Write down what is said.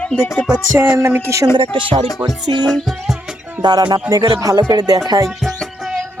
দেখতে পাচ্ছেন আমি কি সুন্দর একটা শাড়ি পরছি। দাঁড়ান, আপনি করে ভালো করে দেখাই।